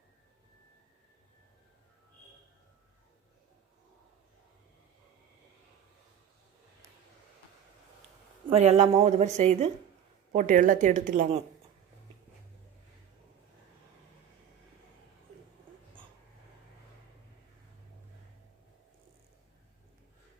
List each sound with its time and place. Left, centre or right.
8.4 s a woman's voice: right